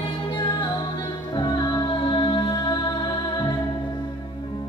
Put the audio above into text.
All the